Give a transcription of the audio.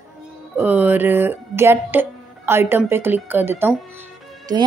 और gate item पे click कर देता हूँ। तो।